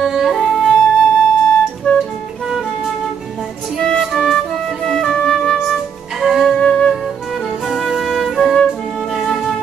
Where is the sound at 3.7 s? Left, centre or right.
Centre.